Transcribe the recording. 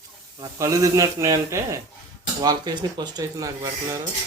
నా కళ్ళు తిరిగినట్టున్నాయంటే వాళ్ళకేసిన ఫస్ట్ అయితే నాకు పెడుతున్నారు.